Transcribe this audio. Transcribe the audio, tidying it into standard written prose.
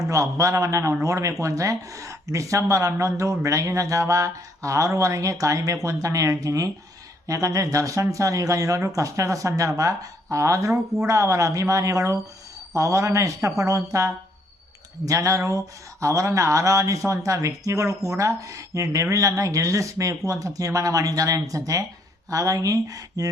ಒಂದು ಅಬ್ಬರವನ್ನು ನಾವು ನೋಡಬೇಕು ಅಂದರೆ ಡಿಸೆಂಬರ್ 11 ಬೆಳಗಿನ ಜಾವ 6:30ಗೆ ಕಾಯಬೇಕು ಅಂತಲೇ ಹೇಳ್ತೀನಿ. ಯಾಕಂದರೆ ದರ್ಶನ್ ಸರ್ ಈಗ ಇರೋದು ಕಷ್ಟದ ಸಂದರ್ಭ. ಆದರೂ ಕೂಡ ಅವರ ಅಭಿಮಾನಿಗಳು, ಅವರನ್ನು ಇಷ್ಟಪಡುವಂಥ ಜನರು, ಅವರನ್ನು ಆರಾಧಿಸುವಂಥ ವ್ಯಕ್ತಿಗಳು ಕೂಡ ಈ ಡೆವಿಲನ್ನು ಗೆಲ್ಲಿಸಬೇಕು ಅಂತ ತೀರ್ಮಾನ ಮಾಡಿದ್ದಾರೆ ಅನಿಸುತ್ತೆ. ಹಾಗಾಗಿ ಈ.